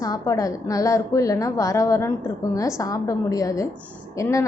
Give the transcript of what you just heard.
சாப்பாடு அது நல்லாயிருக்கும். இல்லைன்னா வர வரன்ட்டு இருக்குங்க, சாப்பிட முடியாது. என்ன.